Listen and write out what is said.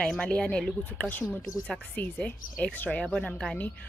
Imali eyanele ukuthi uqashe umuntu ukuthi akusize extra, yabona mngani.